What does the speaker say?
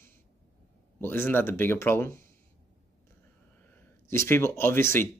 Well, isn't that the bigger problem? These people obviously